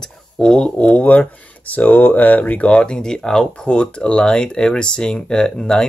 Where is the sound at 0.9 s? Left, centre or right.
Left; by 3.5 s centre.